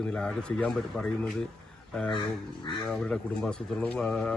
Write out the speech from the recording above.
ആകെ ചെയ്യാൻ പറ്റി പറയുന്നത് അവരുടെ കുടുംബാസൂത്രണവും.